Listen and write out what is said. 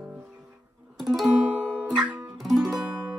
(no speech)